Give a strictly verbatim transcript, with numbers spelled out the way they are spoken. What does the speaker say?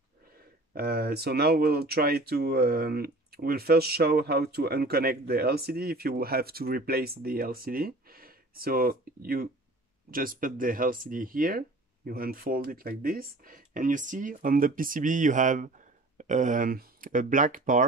Uh, so now we'll try to, um, we'll first show how to unconnect the L C D if you have to replace the L C D. So you just put the L C D here, you unfold it like this, and you see on the P C B you have, um, a black part.